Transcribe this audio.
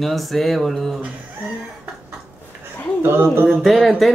No sé, boludo. Todo, todo. Entera, entera.